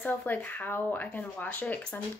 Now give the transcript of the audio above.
Like how I can wash it, because I'm